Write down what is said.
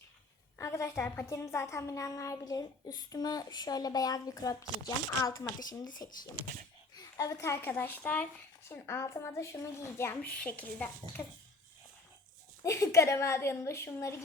Arkadaşlar, pateni zaten bilenler bilir. Üstüme şöyle beyaz bir crop giyeceğim. Altıma da şimdi seçeyim. Evet arkadaşlar. Şimdi altıma da şunu giyeceğim şu şekilde. Karamel yanında şunları.